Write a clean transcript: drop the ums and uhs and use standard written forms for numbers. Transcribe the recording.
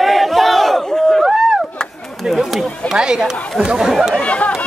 แพ้อีกอะ